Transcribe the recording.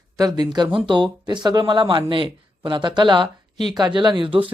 तर दिनकर म्हणतो, ते सगळं मला मान्य आहे, पण आता कला ही काजलला निर्दोष.